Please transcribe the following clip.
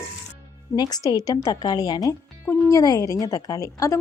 Next item തക്കാളിയാണ്. കുഞ്ഞതായി അരിഞ്ഞ തക്കാളി, അതും.